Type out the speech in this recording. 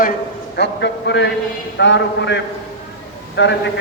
ঝকঝক করে তার উপরে চারিদিকে।